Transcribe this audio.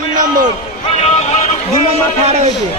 2 নম্বর third হয়েছে।